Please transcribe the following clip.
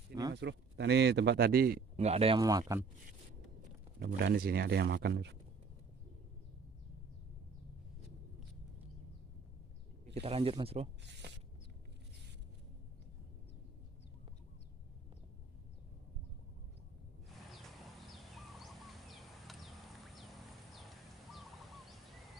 Ini Mas Bro, tadi tempat tadi nggak ada yang mau makan. Mudah-mudahan di sini ada yang makan, Bro. Kita lanjut Mas Bro.